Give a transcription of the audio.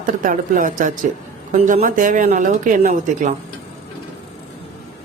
பாத்திரத்தை அடுப்பில் வச்சாச்சு. கொஞ்சமாக தேவையான அளவுக்கு எண்ணெய் ஊற்றிக்கலாம்.